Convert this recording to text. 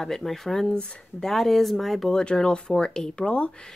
It, my friends. That is my bullet journal for April.